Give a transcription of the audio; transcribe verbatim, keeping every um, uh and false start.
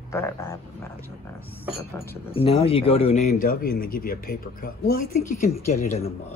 But I imagine there's a bunch of this. Now you go to an A and W and they give you a paper cup. Well, I think you can get it in a mug.